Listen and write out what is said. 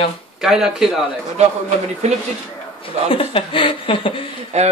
Geiler Kill, Alex. Und doch, irgendwann, wenn die Philipp sieht. Und alles.